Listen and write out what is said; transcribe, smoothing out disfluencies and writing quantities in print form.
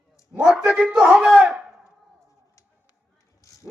মরতে কিন্তু হবে।